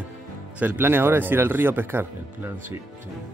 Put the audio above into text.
O sea, el plan ahora es ir al río a pescar. El plan, sí.